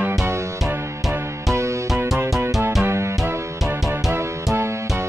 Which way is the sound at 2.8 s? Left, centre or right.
Right.